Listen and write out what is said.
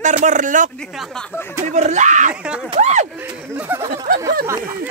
Borlok. Di Borlok.